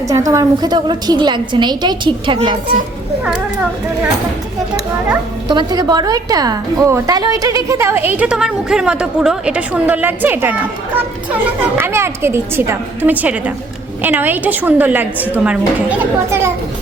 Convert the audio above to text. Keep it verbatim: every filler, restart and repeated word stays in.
লাগছে না তোমার মুখে তো ওগুলো ঠিক লাগছে না, এইটাই ঠিকঠাক লাগছে। তোমার থেকে বড় এটা? ও তাহলে ওইটা রেখে দাও, এইটা তোমার মুখের মতো পুরো, এটা সুন্দর লাগছে, এটা নাও। আমি আটকে দিচ্ছি, দাও তুমি ছেড়ে দাও। এ নাও, এইটা সুন্দর লাগছে তোমার মুখে।